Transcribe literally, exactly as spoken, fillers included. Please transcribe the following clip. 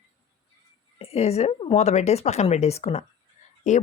వేసి మూత పెట్టేసి పక్కన పెట్టేసుకున్నా.